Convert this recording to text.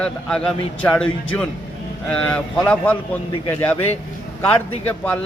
আগামী 4ই জুন ফলাফল কোন দিকে যাবে, কার দিকে পাল্লা।